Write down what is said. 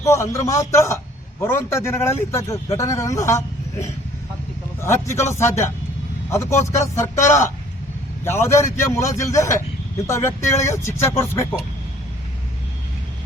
ಅಂದ್ರೆ ಮಾತ್ರ ಬರುವಂತ ದಿನಗಳಲ್ಲಿ ಇಂಥ ಘಟನೆಗಳನ್ನ ಹತ್ತಿಕ್ಕಲು ಸಾಧ್ಯ. ಅದಕ್ಕೋಸ್ಕರ ಸರ್ಕಾರ ಯಾವುದೇ ರೀತಿಯ ಮುಲಾಜಿಲ್ಲದೆ ಇಂಥ ವ್ಯಕ್ತಿಗಳಿಗೆ ಶಿಕ್ಷೆ ಕೊಡಿಸಬೇಕು.